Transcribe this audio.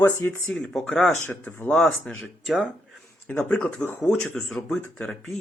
Вас є ціль покращити власне життя, і, наприклад, ви хочете зробити терапію.